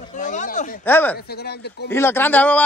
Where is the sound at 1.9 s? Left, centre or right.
Centre.